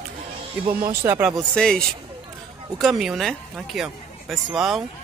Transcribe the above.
E vou mostrar pra vocês o caminho, né? Aqui, ó, pessoal.